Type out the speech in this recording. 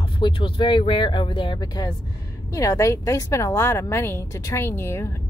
Which was very rare over there because, you know, they spent a lot of money to train you.